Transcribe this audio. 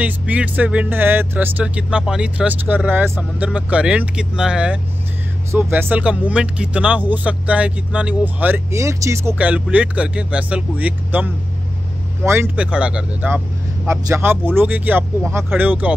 Speed से wind है, thruster कितना पानी थ्रस्ट कर रहा है, समंदर में करंट कितना है, सो वेसल का मूवमेंट कितना हो सकता है कितना नहीं, वो हर एक चीज़ को कैलकुलेट करके वेसल को एकदम पॉइंट पे खड़ा कर देता है। आप जहाँ बोलोगे कि आपको वहाँ खड़े होकर